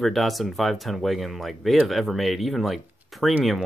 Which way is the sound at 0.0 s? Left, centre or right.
Centre.